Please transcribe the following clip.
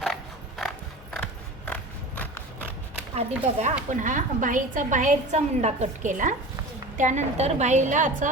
आधी बघा, आपण हा बाहीचा बाहेरचा मुंडा कट केला, त्यानंतर बाहीला असा.